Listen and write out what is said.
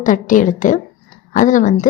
தட்டு எடுத்து அதில் வந்து.